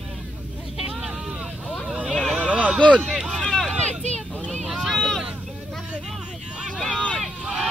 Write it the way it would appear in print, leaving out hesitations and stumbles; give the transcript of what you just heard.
Lawa, lawa, gol.